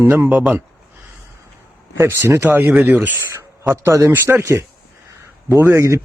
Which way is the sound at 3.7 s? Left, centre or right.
Right.